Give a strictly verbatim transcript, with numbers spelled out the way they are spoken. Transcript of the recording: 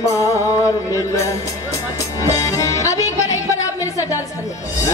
मार मिले। अब एक बार एक बार आप मेरे साथ डांस करो।